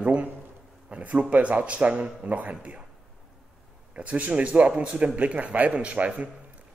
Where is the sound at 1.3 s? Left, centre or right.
Right.